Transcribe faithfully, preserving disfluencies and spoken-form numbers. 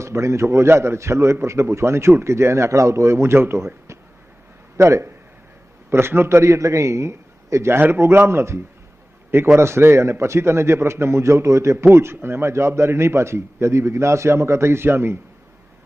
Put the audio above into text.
ભણીને છોકરો જાય ત્યારે છેલ્લો એક પ્રશ્ન પૂછવાની છૂટ કે જે એને અકળાવતો હોય, મૂંઝવતો હોય. ત્યારે પ્રશ્નોત્તરી એટલે કંઈ એ જાહેર પ્રોગ્રામ નથી. એક વર્ષ રહે અને પછી તને જે પ્રશ્ન મૂંઝવતો હોય તે પૂછ, અને એમાં જવાબદારી નહીં પાછી. યદિ વિજ્ઞાસ્યામ કથયિષ્યામિ.